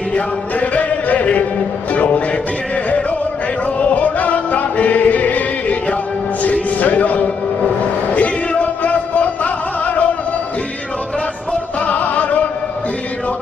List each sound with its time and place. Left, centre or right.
0.1 s music: left
3.9 s music: left
11.8 s music: left